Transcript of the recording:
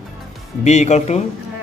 B equal to.